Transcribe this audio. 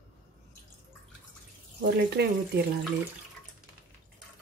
1 லிட்டரையும் ஊற்றிடலாம் அதுலேயே.